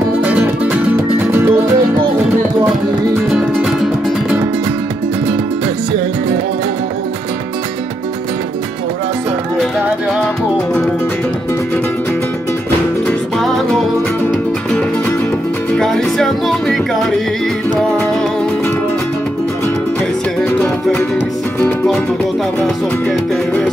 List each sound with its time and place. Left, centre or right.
1.2 s music: right
3.3 s music: centre
15.8 s music: centre